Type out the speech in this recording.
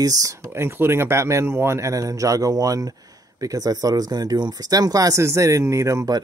Including a Batman one and a Ninjago one, because I thought I was going to do them for STEM classes. They didn't need them, but